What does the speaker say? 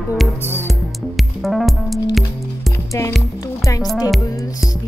Boards, then 2 times tables.